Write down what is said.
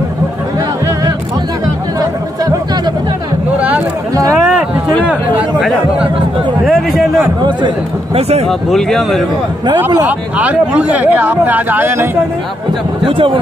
कैसे? भूल गया मेरे को। नहीं भूला। आज भूल गए क्या आपने? आज आया नहीं? पूछा।